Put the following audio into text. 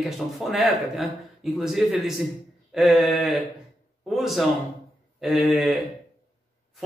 Questão de fonética, né? Inclusive eles usam.